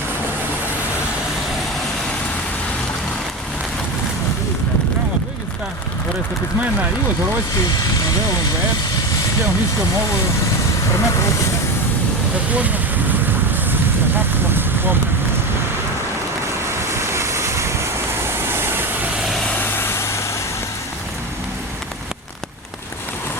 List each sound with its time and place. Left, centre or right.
10.9 s speech: left
12.5 s speech: right
14.5 s a sound: right
16.9 s vehicle: right
19.5 s vehicle: left